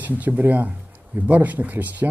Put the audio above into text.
Сентября и барышня-крестьянка.